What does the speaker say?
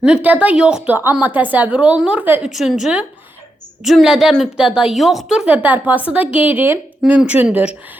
Mübtəda yoxdur, amma təsəvvür olunur və üçüncü, cümlədə mübtəda yoxdur və bərpası da qeyri-mümkündür.